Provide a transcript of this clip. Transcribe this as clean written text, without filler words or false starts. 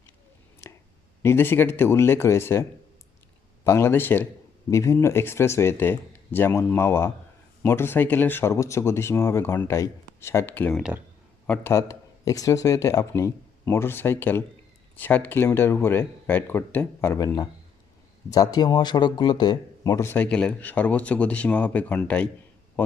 নির্দেশিকাটিতে উল্লেখ রয়েছে, বাংলাদেশের বিভিন্ন এক্সপ্রেসওয়েতে যেমন মাওয়া, মোটরসাইকেলের সর্বোচ্চ গতিসীমা হবে ঘন্টায় 60 কিলোমিটার। অর্থাৎ এক্সপ্রেসওয়েতে আপনি মোটরসাইকেল 60 কিলোমিটার উপরে রাইড করতে পারবেন না। জাতীয় মহাসড়কগুলোতে মোটরসাইকেলের সর্বোচ্চ গতিসীমা হবে ঘন্টায়।